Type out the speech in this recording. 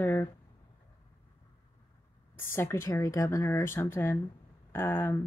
Secretary governor or something.